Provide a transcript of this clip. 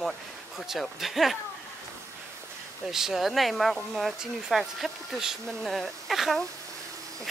Mooi. Goed zo. Dus nee, maar om 10:50 heb ik dus mijn echo. Ik